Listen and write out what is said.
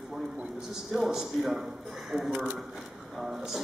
Floating point. This is still a speed up over a